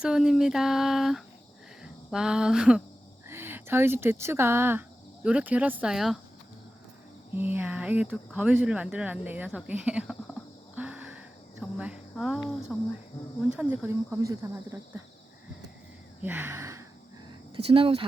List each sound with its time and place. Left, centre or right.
0.0 s speech: centre
7.3 s speech: centre
10.3 s a sound: centre
11.6 s speech: centre
16.2 s speech: centre
17.6 s speech: right